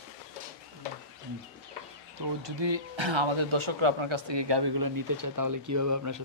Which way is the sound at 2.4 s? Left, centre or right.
Right.